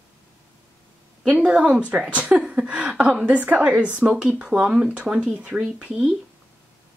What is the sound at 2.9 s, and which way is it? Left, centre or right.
Speech, centre.